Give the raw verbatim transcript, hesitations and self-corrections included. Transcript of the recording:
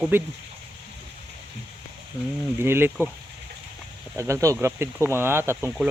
COVID. Hmm, binili ko. Matagal to, grafted ko mga tatlong color.